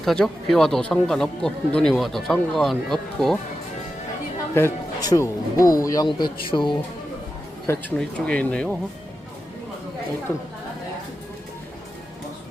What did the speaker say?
타죠? 비 와도 상관없고 눈이 와도 상관없고. 배추, 무, 양배추, 배추는 이쪽에 있네요. 하여튼.